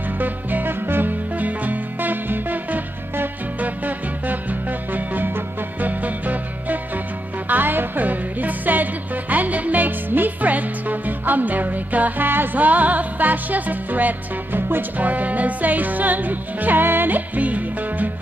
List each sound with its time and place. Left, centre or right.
0.2 s music: right
1.3 s music: right